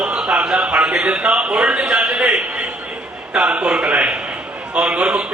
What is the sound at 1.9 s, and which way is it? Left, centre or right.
A man's voice, centre.